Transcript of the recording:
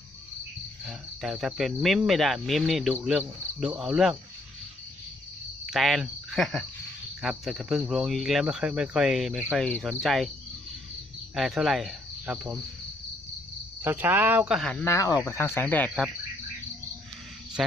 แต่ถ้าเป็นมิมไม่ได้มิมนี่ดุเรื่องดุเอาเรื่อง แตน ครับแต่ถ้าพึ่งโพรงอีกแล้วไม่ค่อยสนใจ อะไรเท่าไหร่ครับผม เช้าๆก็หันหน้าออกไปทางแสงแดดครับ แสง